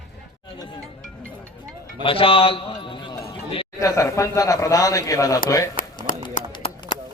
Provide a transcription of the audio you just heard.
मशाल सरपंचांना प्रदान केला जातोय.